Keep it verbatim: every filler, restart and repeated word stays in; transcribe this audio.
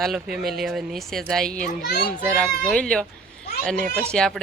હાલો family, હવે નીચે જઈએ ને રૂમ જરાક જોઈ લ્યો અને પછી આપણે.